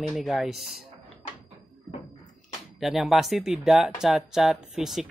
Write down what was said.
Ini guys. Dan yang pasti tidak cacat fisik.